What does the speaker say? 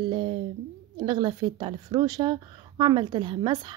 الغلافات تاع الفروشه وعملت لها مسح.